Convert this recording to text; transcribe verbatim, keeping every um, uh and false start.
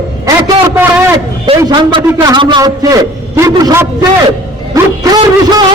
একের পর এক এই সাংবাদিকরা হামলা হচ্ছে। কিন্তু সবচেয়ে দুঃখের বিষয়।